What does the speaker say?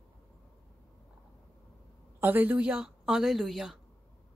Alleluia, Alleluia.